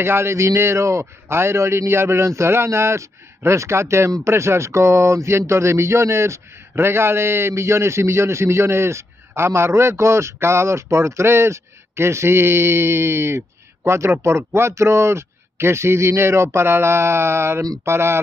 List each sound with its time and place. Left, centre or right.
0.0 s speech: right